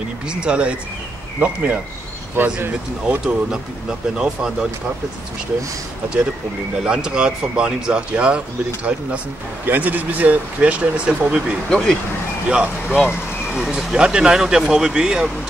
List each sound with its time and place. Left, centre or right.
0.3 s speech: centre
2.4 s speech: right
4.2 s speech: centre
6.8 s speech: centre
11.7 s speech: centre
12.4 s speech: centre